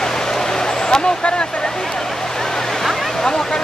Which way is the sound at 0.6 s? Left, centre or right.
Centre.